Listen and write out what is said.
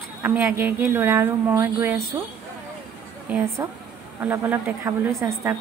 আমি আগে আগে ল'ৰা আৰু মই গৈ আছোঁ। এয়া চাওক, অলপ অলপ দেখাবলৈ চেষ্টা।